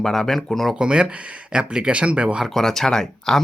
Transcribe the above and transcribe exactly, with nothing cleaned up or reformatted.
বাড়াবেন কোনো রকমের অ্যাপ্লিকেশন ব্যবহার করা ছাড়াই। আমি।